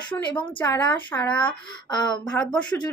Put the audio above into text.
এবং যারা সারা ভারতবর্ষ জুড়ে।